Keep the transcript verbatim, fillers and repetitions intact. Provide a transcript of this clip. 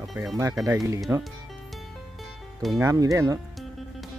เอาไปเอามาก็ได้อีหลีเนาะ ตัวงามอยู่เด้เนาะ